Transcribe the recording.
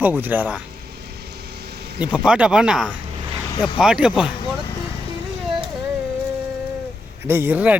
குத்துறாரா? நீ இப்போ பாட்டா பாண்ணா? ஏ பாட்டே பா. டேய் இருடா.